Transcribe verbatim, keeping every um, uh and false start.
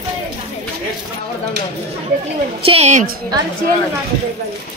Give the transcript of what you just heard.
Change. ଆରେ change ନା।